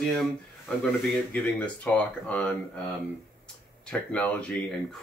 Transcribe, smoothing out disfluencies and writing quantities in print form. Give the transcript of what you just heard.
I'm going to be giving this talk on technology and